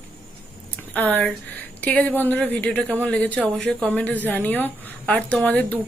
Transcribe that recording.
আর ঠিক আছে বন্ধুরা, ভিডিওটা কেমন লেগেছে অবশ্যই কমেন্টে জানিও। আর তোমাদের।